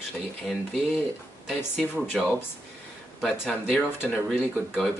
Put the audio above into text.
Actually, and they have several jobs, but they're often a really good go.